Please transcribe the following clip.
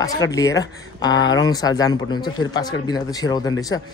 पास card लिएर रङशाला जानुपर्ने हुन्छ। फेरि पास कार्ड बिना त छिराउँदैन रहेछ।